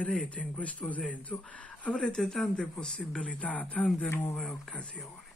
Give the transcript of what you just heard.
In questo senso avrete tante possibilità, tante nuove occasioni.